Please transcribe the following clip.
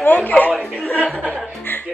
ممكن.